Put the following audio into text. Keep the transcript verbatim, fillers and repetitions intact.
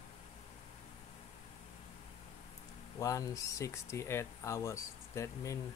one sixty-eight hours. That means.